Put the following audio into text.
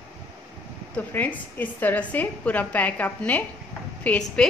तो फ्रेंड्स, इस तरह से पूरा पैक आपने फेस पे।